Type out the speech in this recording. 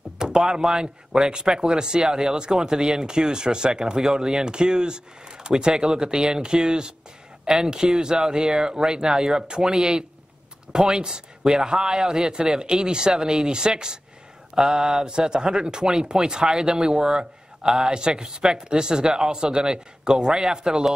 Bottom line, what I expect we're going to see out here, let's go into the NQs for a second. If we go to the NQs, we take a look at the NQs. NQs out here right now, you're up 28 points. We had a high out here today of 87.86. So that's 120 points higher than we were. I expect this is also going to go right after the low.